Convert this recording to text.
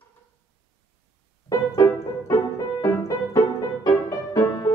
(no speech)